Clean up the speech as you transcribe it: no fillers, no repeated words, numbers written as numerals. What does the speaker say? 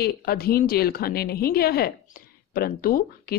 अधीन जेल खाने नहीं गया है, परंतु।